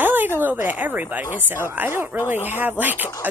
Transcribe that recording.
I like a little bit of everybody, so I don't really have like a